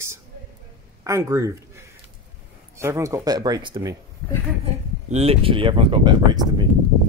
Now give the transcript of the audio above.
And grooved. So everyone's got better brakes than me. Literally everyone's got better brakes than me.